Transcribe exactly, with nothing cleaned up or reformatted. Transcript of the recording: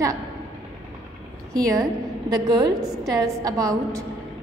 Here the girl tells about.